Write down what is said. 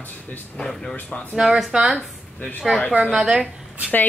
There's no response. No response? For poor mother. Thank.